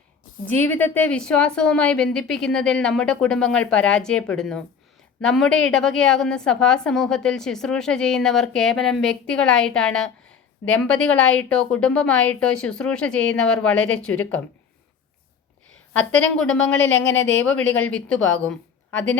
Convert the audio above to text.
ജീവിതത്തെ വിശ്വാസവുമായി ബന്ധിപ്പിക്കുന്നതിൽ നമ്മുടെ കുടുംബങ്ങൾ പരാജയപ്പെടുന്നു. നമ്മുടെ ഇടവകയാകുന്ന സഭാസമൂഹത്തിൽ ശുശ്രൂഷ ചെയ്യുന്നവർ കേവലം വ്യക്തികളായിട്ടാണ്. ദമ്പതികളായിട്ടോ കുടുംബമായിട്ടോ ശുശ്രൂഷ ചെയ്യുന്നവർ വളരെ ചുരുക്കം. അത്തരം കുടുംബങ്ങളിൽ എങ്ങനെ ദൈവവിളികൾ വിത്തുപാകും? അതിന്.